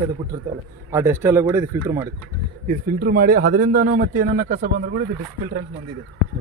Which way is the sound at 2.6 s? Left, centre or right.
Right.